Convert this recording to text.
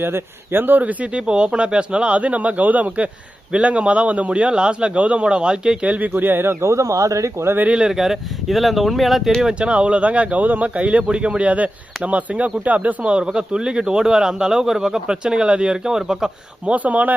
எந்த ஒரு விஷயத்தையும் இப்போ ஓப்பனாக பேசினாலும் அது நம்ம கௌதமுக்கு வில்லங்கமாக தான் வந்து முடியும். லாஸ்ட்ல கௌதமோட வாழ்க்கையை கேள்விக்குறியாயிரும். கௌதம் ஆல்ரெடி கொலவெறியில் இருக்காரு. இதுல இந்த உண்மையெல்லாம் தெரிய வந்துச்சுன்னா அவ்வளோதாங்க, கௌதம கையிலே பிடிக்க முடியாது. நம்ம சிங்கக்குட்டி அப்படியே சும்மா ஒரு பக்கம் துள்ளிக்கிட்டு ஓடுவார். அந்த அளவுக்கு ஒரு பக்கம் பிரச்சனைகள் அதிகரிக்கும், ஒரு பக்கம் மோசமான.